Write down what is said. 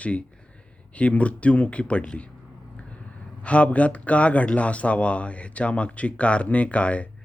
ही मृत्युमुखी पडली. हा अपघात का घडला असावा, ह्याच्या मागची कारणे काय?